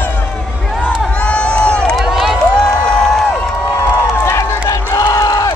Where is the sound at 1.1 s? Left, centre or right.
Left.